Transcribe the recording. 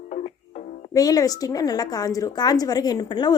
வெயிலில் வச்சிட்டிங்கன்னா நல்லா காஞ்சிரும். காஞ்சி வரைக்கும் என்ன பண்ணலாம்,